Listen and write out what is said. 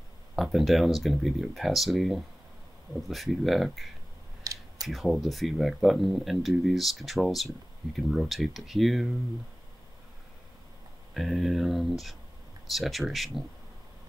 Up and down is going to be the opacity of the feedback. If you hold the feedback button and do these controls, you can rotate the hue and saturation.